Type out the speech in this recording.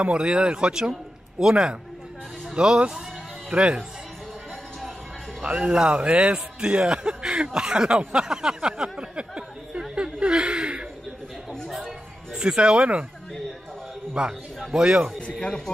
Mordida del jocho. 1, 2, 3. ¡A la bestia! ¡A la madre! ¿Sí sabe bueno? Va, voy yo.